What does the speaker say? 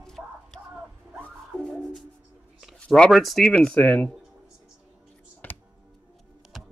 Robert Stephenson.